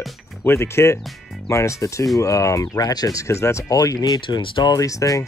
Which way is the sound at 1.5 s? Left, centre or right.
Left.